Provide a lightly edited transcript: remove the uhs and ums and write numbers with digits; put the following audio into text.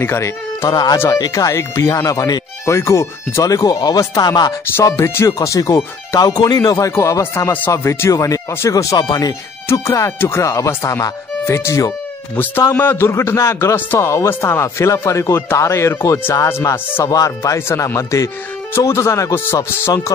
गरे। तर आज एकाएक बिहान भने कोहीको जलेको अवस्थामा शव भेटियो, कसैको टाउको नै नभएको अवस्थामा शव भेटियो भने कसैको शव भने टुक्रा टुक्रा अवस्थामा भेटियो। मुस्ताङमा दुर्घटनाग्रस्त अवस्थामा फेला परेको तारा एयरको जहाजमा सवार 22 जना मध्ये 14 जनाको शव।